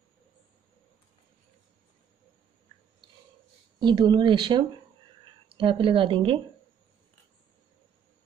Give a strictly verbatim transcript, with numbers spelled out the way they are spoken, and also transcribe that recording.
ये दोनों रेशम यहाँ पे लगा देंगे।